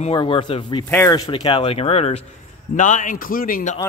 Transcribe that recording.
More worth of repairs for the catalytic converters, not including the